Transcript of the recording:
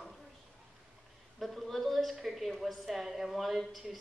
But the littlest cricket was sad and wanted to